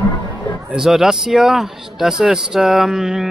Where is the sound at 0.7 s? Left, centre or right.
Centre.